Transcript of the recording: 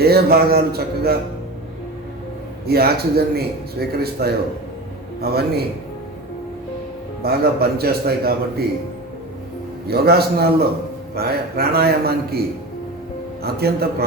ఏ భాగాలు చక్కగా ఈ ఆక్సిజన్ని స్వీకరిస్తాయో అవన్నీ బాగా పనిచేస్తాయి. కాబట్టి యోగాసనాల్లో ప్రాణాయామానికి అత్యంత.